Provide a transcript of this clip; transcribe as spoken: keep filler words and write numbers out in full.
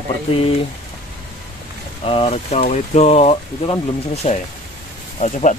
Seperti uh, Reco Wedok itu kan belum selesai. Uh, coba.